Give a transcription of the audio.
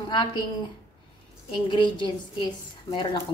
Ang aking ingredients is mayroon akong